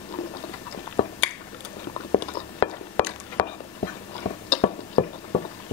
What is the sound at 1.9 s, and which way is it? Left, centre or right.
Chewing, centre.